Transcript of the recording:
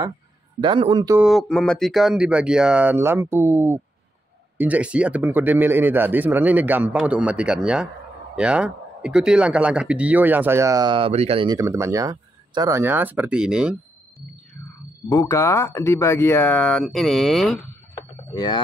Dan untuk mematikan di bagian lampu injeksi ataupun kode mil ini tadi, sebenarnya ini gampang untuk mematikannya ya. Ikuti langkah-langkah video yang saya berikan ini teman-teman ya. Caranya seperti ini. Buka di bagian ini ya.